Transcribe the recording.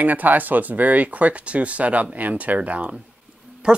Magnetized, so it's very quick to set up and tear down.